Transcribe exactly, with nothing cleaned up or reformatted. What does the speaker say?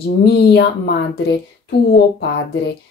Mia madre, tuo padre.